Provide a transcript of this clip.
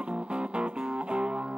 (no speech)